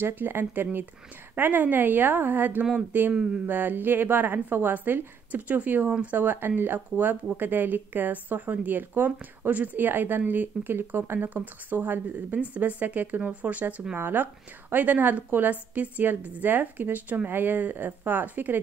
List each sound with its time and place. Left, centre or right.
0.0 s speech: right